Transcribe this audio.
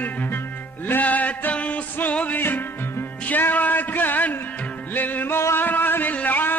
لا تنصبي شركا للمغرم.